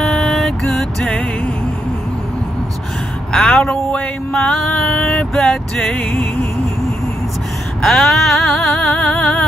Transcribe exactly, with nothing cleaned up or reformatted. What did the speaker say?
Good days outweigh my bad days. I